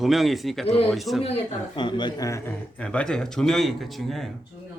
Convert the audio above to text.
조명이 있으니까 더 네, 멋있어. 조명에 따라 다르네. 맞아요. 조명이 그러니까 중요해요. 조명.